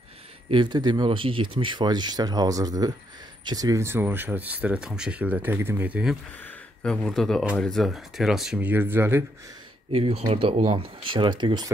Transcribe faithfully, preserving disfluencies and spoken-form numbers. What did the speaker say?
Evdə demək olar ki, yetmiş faiz işlər hazırdır. Keçib evin içində olan şəraiti sizlərə tam şəkildə təqdim edim. Və burada da ayrıca teras kimi yer düzəlib. Ev yuxarıda olan şəraitdə göstərirəm.